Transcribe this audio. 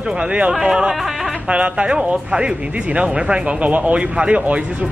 仲係呢首歌咯。係啦，但係因為我拍呢條片之前咧，我同啲 friend 講過話，我要拍呢個愛之。